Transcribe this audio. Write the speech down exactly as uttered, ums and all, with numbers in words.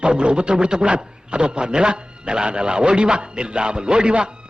உங்களை உபத்திரப்படுத்தக்கூடாது. அதோ பார் நிலா, நிலா நிலா ஓடிவா, நில்லாமல் ஓடிவா.